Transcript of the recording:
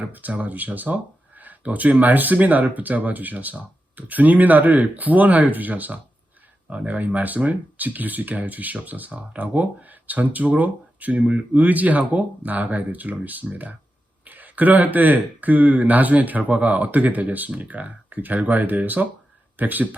붙잡아 주셔서, 또 주의 말씀이 나를 붙잡아 주셔서, 또 주님이 나를 구원하여 주셔서 내가 이 말씀을 지킬 수 있게 하여 주시옵소서라고 전적으로 주님을 의지하고 나아가야 될 줄로 믿습니다. 그러할 때 그 나중에 결과가 어떻게 되겠습니까? 그 결과에 대해서 118.